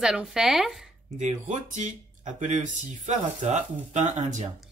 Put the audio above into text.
Nous allons faire des rôtis, appelés aussi farata ou pain indien.